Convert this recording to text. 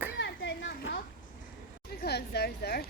Because there's there.